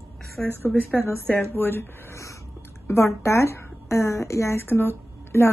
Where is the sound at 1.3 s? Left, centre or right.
Left.